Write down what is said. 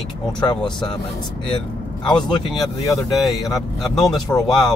On travel assignments. And I was looking at it the other day, and I've known this for a while.